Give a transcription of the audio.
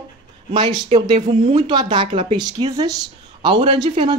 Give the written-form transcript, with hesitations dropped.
Mas eu devo muito a Dakila Pesquisas, ao Urandi Fernandes.